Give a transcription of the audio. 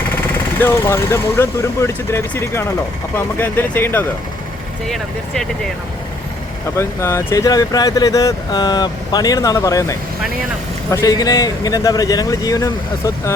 ഇത് മുഴുവൻ തുരുമ്പ് പിടിച്ച് ദ്രവിച്ചിരിക്കുകയാണല്ലോ. അപ്പോൾ നമുക്ക് എന്തെങ്കിലും ചെയ്യേണ്ടത്? ചെയ്യണം, തീർച്ചയായിട്ടും ചെയ്യണം. അപ്പം ചേച്ചിയുടെ അഭിപ്രായത്തിൽ ഇത് പണിയണമെന്നാണ് പറയുന്നത്. പണിയണം. പക്ഷേ ഇങ്ങനെ എന്താ പറയുക, ജനങ്ങളുടെ ജീവനും.